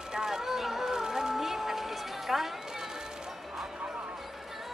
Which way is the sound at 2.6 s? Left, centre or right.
Centre.